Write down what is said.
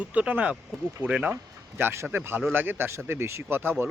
বন্ধুত্বটা না খুব করে নাও, যার সাথে ভালো লাগে তার সাথে বেশি কথা বলো।